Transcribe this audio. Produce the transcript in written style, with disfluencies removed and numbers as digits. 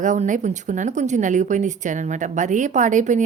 ఉన్నాయి పుంజుకున్నాను. కొంచెం నలిగిపోయింది ఇచ్చాననమాట. మరీ పాడైపోయినాయి.